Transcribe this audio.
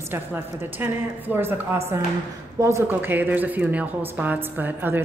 Stuff left for the tenant. Floors look awesome. Walls look okay. There's a few nail hole spots, but other